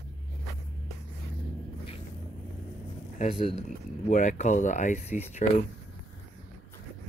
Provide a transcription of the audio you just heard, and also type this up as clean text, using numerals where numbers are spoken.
Has what I call the icy strobe.